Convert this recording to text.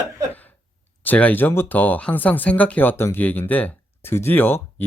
제가 이전부터 항상 생각해왔던 기획인데 드디어.